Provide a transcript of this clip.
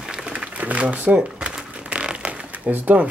And that's it. It's done.